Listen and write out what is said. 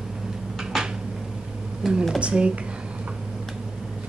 I'm going to take